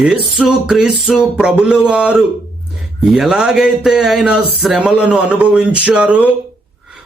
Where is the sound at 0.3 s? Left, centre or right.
Centre.